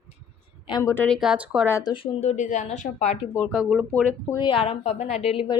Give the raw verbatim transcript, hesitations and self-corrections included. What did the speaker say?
Embroidery কাজ করা এত সুন্দর ডিজাইনার সব পার্টি বোরকাগুলো পরে খুবই আরাম পাবেন। আর ডেলিভারি।